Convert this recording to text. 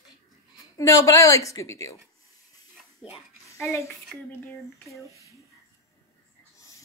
No, but I like Scooby-Doo. Yeah, I like Scooby-Doo too.